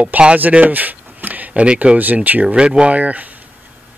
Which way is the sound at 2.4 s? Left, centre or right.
Right.